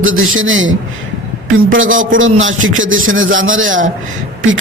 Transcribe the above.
दिशेने पिंपळगावकडून नाशिकच्या दिशेने जाणाऱ्या.